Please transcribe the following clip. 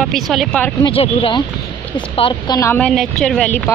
आप इस वाले पार्क में ज़रूर आएँ। इस पार्क का नाम है nature valley park.